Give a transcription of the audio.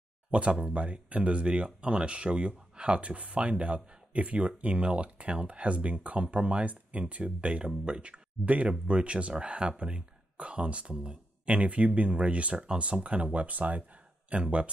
What's up, everybody? In this video, I'm going to show you how to find out if your email account has been compromised into data breach. Data breaches are happening constantly. And if you've been registered on some kind of website and